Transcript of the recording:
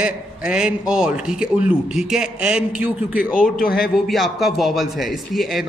N all, ठीक है, उल्लू, ठीक है। एन क्यों? क्योंकि और जो है वो भी आपका वॉवल्स है, इसलिए एन।